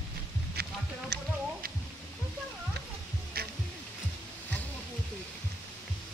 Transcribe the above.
Kasya na pala, oh. Ako maputi.